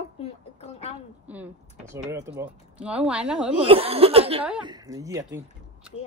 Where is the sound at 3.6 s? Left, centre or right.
Right.